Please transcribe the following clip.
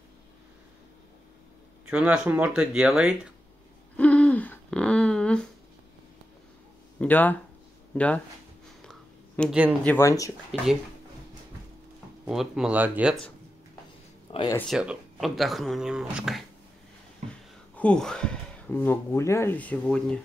Что наша морда делает? Да, да. Иди на диванчик, иди. Вот, молодец. А я сяду, отдохну немножко. Фух, много гуляли сегодня.